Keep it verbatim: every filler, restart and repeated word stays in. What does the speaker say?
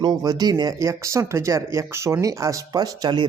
લો વધીને એકસઠ હજાર એકસોની આસપાસ ચાલી.